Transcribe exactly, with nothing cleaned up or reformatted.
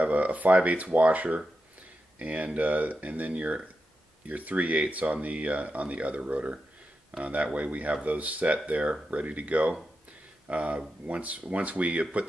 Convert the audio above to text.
Have a, a five eighths washer, and uh, and then your your three eighths on the uh, on the other rotor. Uh, that way we have those set there, ready to go. Uh, once once we put